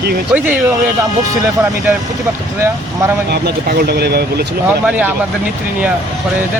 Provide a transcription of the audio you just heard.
ওই যে বকছিল, পরে আমি এটা প্রতিবাদ করতে যাই, মারামারি। আপনাকে পাগল টাগল এভাবে বলেছিল? মানে আমাদের নেত্রী নিয়ে পরে।